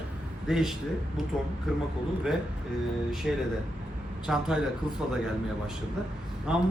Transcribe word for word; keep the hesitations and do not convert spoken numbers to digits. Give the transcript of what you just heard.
Değişti. Buton, kırma kolu ve e, şeyle de çantayla, kılıfla da gelmeye başladı. Namlu.